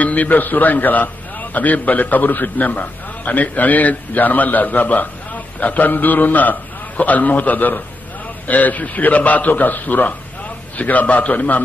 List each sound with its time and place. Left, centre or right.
0.0 s a man's voice: left